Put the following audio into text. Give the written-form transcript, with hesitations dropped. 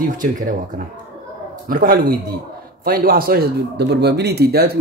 Ku jabi kara waa kana. Marka waxaa lagu weydiiyey find, waxaa soo heshay the probability that.